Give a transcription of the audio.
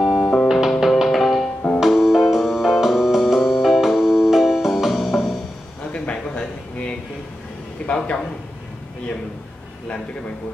Đó, các bạn có thể nghe cái báo trống. Bây giờ mình làm cho các bạn cụ.